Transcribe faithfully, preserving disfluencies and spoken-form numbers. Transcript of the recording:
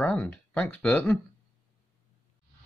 Grand, thanks Burton.